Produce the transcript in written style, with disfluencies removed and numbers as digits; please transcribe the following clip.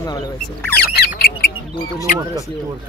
Останавливается. Будет очень красиво.